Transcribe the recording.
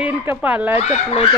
इनका पाला है चप्पलों से।